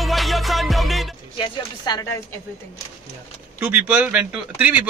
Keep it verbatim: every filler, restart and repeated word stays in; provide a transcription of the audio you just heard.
Yes, you have to sanitize everything. Yeah. Two people went to three people.